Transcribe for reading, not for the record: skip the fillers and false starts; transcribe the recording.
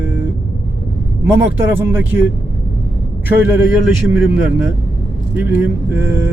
Mamak tarafındaki köylere, yerleşim birimlerine, ne bileyim.